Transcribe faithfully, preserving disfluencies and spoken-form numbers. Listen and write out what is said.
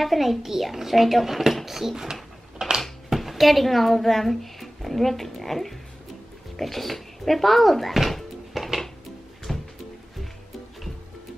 I have an idea, so I don't have to keep getting all of them and ripping them. I could just rip all of them.